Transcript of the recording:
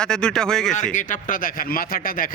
তাতে দুইটা হয়ে গেছে। গেটআপটা দেখান, মাথাটা দেখান।